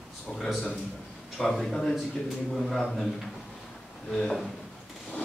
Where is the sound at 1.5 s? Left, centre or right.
Centre.